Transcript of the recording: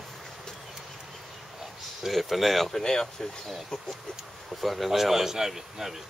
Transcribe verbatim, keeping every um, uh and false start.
Yeah, for now. For now. Yeah. For fucking now, I suppose mate. nobody, nobody.